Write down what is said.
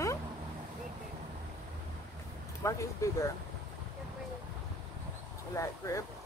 What is bigger? Like grape.